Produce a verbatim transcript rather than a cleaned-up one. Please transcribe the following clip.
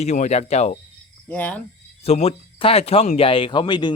ที่หัวจักเจ้า แม่น สมมุติถ้าช่องใหญ่เขาไม่ดึง